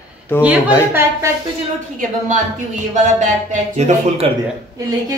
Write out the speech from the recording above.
तो ये वाला बैकपैक तो चलो ठीक है, मैं मानती हूँ, ये वाला बैकपैक ये तो फुल कर दिया है। ये लेके।